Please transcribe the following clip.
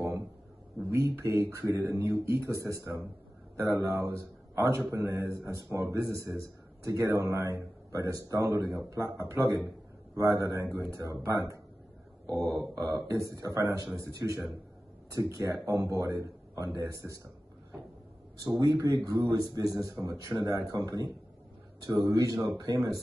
WiPay created a new ecosystem that allows entrepreneurs and small businesses to get online by just downloading a plugin rather than going to a bank or a financial institution to get onboarded on their system. So WiPay grew its business from a Trinidad company to a regional payment